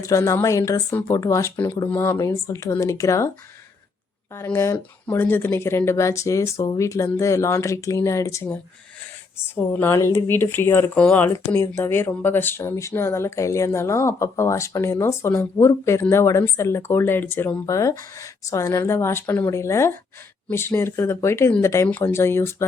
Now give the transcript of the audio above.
எடுத்துகிட்டு வந்து அம்மா என் ட்ரெஸ்ஸும் போட்டு வாஷ் பண்ணி கொடுமா அப்படின்னு சொல்லிட்டு வந்து நிற்கிறா. பாருங்கள், முடிஞ்சது இன்றைக்கி 2 பேட்ச்சு. ஸோ வீட்டிலேருந்து லாண்ட்ரி க்ளீன் ஆகிடுச்சுங்க. ஸோ நாளையிலேருந்து வீடு ஃப்ரீயாக இருக்கும். அழுக்கு துணி இருந்தாவே ரொம்ப கஷ்டம். மிஷினாக இருந்தாலும் கையிலே இருந்தாலும் அப்பப்போ வாஷ் பண்ணிடணும். ஸோ நான் ஊருக்கு போயிருந்தேன், உடம்பு சரியில்லை, கோல்டு ஆகிடுச்சு ரொம்ப. ஸோ அதனால தான் வாஷ் பண்ண முடியல. மிஷின் இருக்கிறத போயிட்டு இந்த டைம் கொஞ்சம் யூஸ்ஃபுல்லாக.